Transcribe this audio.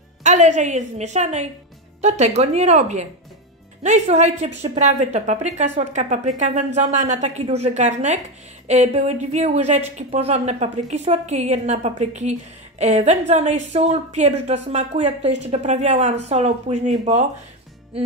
Ale że jest z mieszanej, to tego nie robię. No i słuchajcie, przyprawy to papryka słodka, papryka wędzona na taki duży garnek. Były dwie łyżeczki porządne papryki słodkiej, jedna papryki wędzonej, sól, pieprz do smaku. Ja to jeszcze doprawiałam solą później, bo